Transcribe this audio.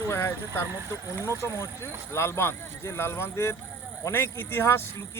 হয়েছে তার মধ্যে অন্যতম হচ্ছে লালবাঁধ, যে লালবাঁধের অনেক ইতিহাস লুকিয়ে।